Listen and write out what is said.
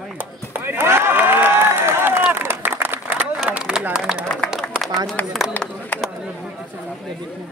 ये लाया है यार 5।